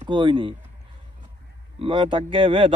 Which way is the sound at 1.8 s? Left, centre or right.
Centre.